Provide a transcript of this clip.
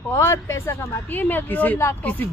बहुत पैसा कमाती है मैं रोज लाखों। किसी।